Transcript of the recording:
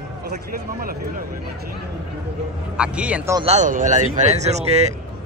O sea, aquí les mama la fibra, güey, machín. Aquí y en todos lados, güey. La diferencia es que.